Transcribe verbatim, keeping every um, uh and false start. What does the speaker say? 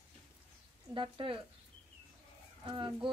Doctor go.